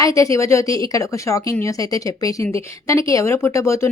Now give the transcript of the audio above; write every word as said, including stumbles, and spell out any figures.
అయితే శివజ్యోతి ఇక్కడ ఒక షాకింగ్ న్యూస్ అయితే చెప్పేసింది. తనకి ఎవరు పుట్టబోతున్నారు.